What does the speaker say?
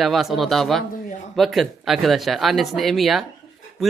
Varsa ona daha var. Bakın arkadaşlar, annesini emiyor.